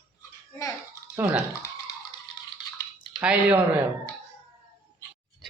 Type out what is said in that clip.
ના. શું ના? ખાઈ લેવાનું એમ.